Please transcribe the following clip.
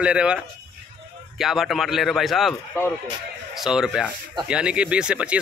ले रहे हो? क्या भाव टमाटर ले रहे हो भाई साहब? 100 रुपया। 100 रुपया, यानी कि 20 से 25।